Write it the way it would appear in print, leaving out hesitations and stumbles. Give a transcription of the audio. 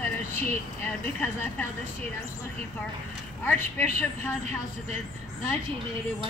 A sheet, and because I found the sheet I was looking for, Archbishop Hunthausen in 1981.